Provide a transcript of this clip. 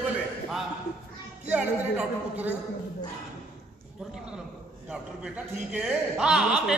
ہاں۔ کی حال اے تیرے ڈاکٹر پتر؟ پتر کی مطلب؟ ڈاکٹر بیٹا ٹھیک اے؟ ہاں۔